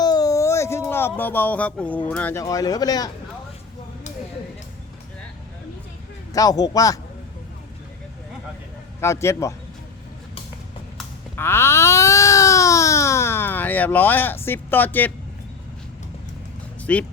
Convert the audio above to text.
ยครึ่งรอบเบาๆครับโอ้โหน่าจะออยเหลือไปเลยฮะ96ป่ะ97บ่ เรียบร้อยฮะ10-7 10